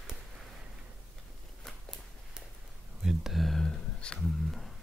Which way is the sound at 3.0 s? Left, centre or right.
Centre.